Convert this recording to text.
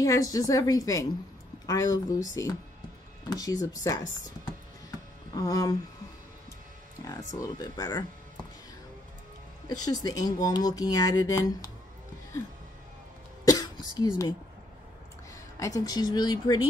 Has just everything. I love Lucy, and she's obsessed. Yeah, that's a little bit better. It's just the angle I'm looking at it in. Excuse me. I think she's really pretty.